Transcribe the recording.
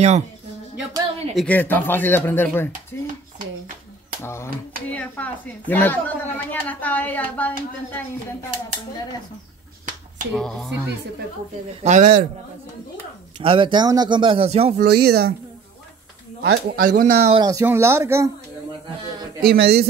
Yo puedo, mire. Y que es tan fácil de aprender, pues. Sí. Sí. Ah. Sí, es fácil. A las 2 de la mañana estaba ella, va a intentar aprender eso. Sí, sí, sí, sí. A ver, tengo una conversación fluida. Alguna oración larga. Y me dice.